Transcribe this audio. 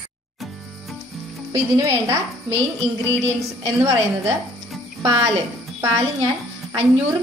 അപ്പോൾ ഇതിന് വേണ്ട മെയിൻ ഇൻഗ്രീഡിയൻസ് എന്ന് പറയുന്നത് പാല്. ഞാൻ 500